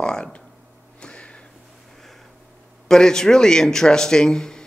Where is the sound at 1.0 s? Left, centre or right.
Left.